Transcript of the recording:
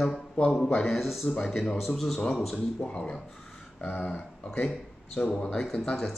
不知道500天还是400天哦，是不是手套股生意不好了？OK，所以我来跟大家。